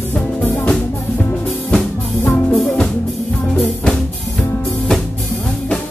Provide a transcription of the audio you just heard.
So phenomenally, you are like the way you like it.